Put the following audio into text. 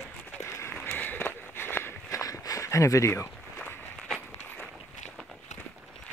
And a video.